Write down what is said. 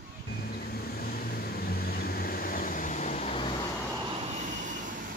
(no speech)